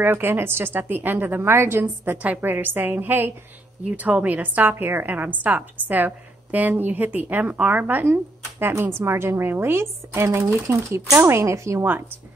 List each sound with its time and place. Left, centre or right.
0.0 s a woman's voice: right